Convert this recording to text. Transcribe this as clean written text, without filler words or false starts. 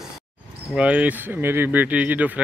Guys मेरी बेटी की जो फ्रेंड।